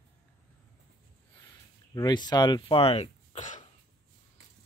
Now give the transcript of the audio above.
Rizal Park.